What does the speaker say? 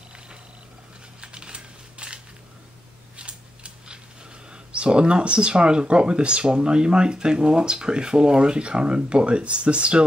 So, and that's as far as I've got with this one. Now you might think, well, that's pretty full already, Karen, but there's still